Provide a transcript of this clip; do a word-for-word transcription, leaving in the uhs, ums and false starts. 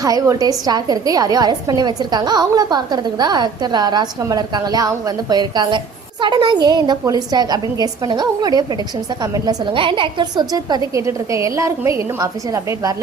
High voltage track இருக்கு, யாரையோ arrest பண்ணி வச்சிருக்காங்க. அவங்கள பார்க்கறதுக்கு தான் ஆக்டர் ராஜ்கமல் இருக்காங்க இல்லையா, அவங்க வந்து போயிருக்காங்க. சடனாக ஏன் இந்த போலீஸ் ட்ராக் அப்படின்னு கெஸ் பண்ணுங்க. உங்களுடைய ப்ரெடிக்ஷன்ஸை கமெண்ட்ல சொல்லுங்க. அண்ட் ஆக்டர் சுஜித் பத்தி கேட்டுட்டு இருக்க எல்லாருக்குமே இன்னும் அஃபிஷியல் அப்டேட் வரல.